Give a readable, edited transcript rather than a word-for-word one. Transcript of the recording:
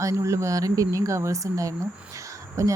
അതിനുള്ളിൽ വേറെയും പിന്നെയും കവേഴ്സ് ഉണ്ടായിരുന്നു. അപ്പോൾ ഞാൻ.